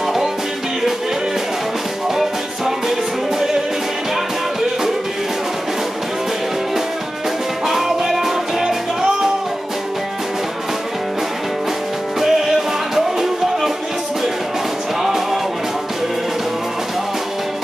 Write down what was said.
I hope we meet again. I hope it's someday soon. Well, you ain't got nothing to do. Oh, when I'm dead and gone. Well, I know you're gonna miss me, child, when I'm dead and gone.